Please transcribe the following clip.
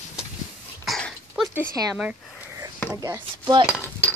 With this hammer, I guess. But